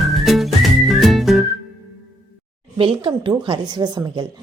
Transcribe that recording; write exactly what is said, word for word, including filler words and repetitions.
Welcome to Harisiva சமையல்.